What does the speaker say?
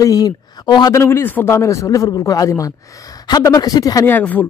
Yihiin oo haddana weli isfurdaaminayso Liverpool ku caadi maahan. Hadda marka City xaniyahaga fuul.